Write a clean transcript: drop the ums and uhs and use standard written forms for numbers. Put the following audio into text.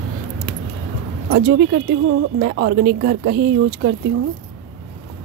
और जो भी करती हूँ मैं ऑर्गेनिक घर का ही यूज करती हूँ।